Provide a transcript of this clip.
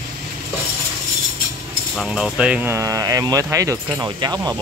Lần đầu tiên em mới thấy được cái nồi cháo mà.